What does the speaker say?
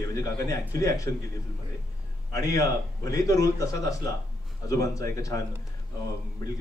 म्हणजे काकांनी actually action केली फिल्ममध्ये आणि भलेही तो रोल तसाच असला आजोबांचा, एक छान मिडल.